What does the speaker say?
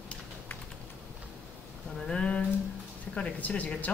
그러면은 색깔이 이렇게 칠해지겠죠?